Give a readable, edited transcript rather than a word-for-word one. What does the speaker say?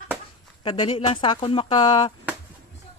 Kadali lang sa akon maka.